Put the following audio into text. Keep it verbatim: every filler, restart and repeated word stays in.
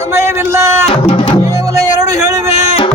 ಸಮಯವಿಲ್ಲ, ಕೇವಲ ಎರಡು ಹೇಳುವೆ.